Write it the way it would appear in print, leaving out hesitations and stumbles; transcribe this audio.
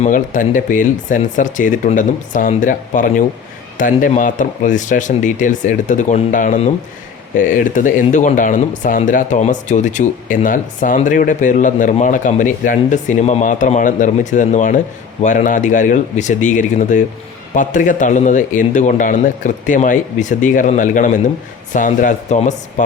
സിനിമകൾ തന്റെ പേരിൽ സെൻസർ ചെയ്തിട്ടുണ്ടെന്നും സാന്ദ്ര പറഞ്ഞു. തന്റെ മാത്രം രജിസ്ട്രേഷൻ ഡീറ്റെയിൽസ് എടുത്തത് എന്തുകൊണ്ടാണെന്നും സാന്ദ്ര തോമസ് ചോദിച്ചു. എന്നാൽ സാന്ദ്രയുടെ പേരിലുള്ള നിർമ്മാണ കമ്പനി 2 സിനിമ മാത്രമാണ് നിർമ്മിച്ചതെന്നുമാണ് വരണാധികാരികൾ വിശദീകരിക്കുന്നത്. പത്രിക തള്ളുന്നത് എന്തുകൊണ്ടാണെന്ന് കൃത്യമായി വിശദീകരണം നൽകണമെന്നും സാന്ദ്ര തോമസ്.